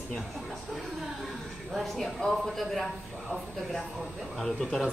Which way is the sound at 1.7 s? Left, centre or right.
Centre.